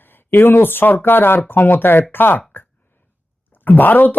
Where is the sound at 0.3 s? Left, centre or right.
Left.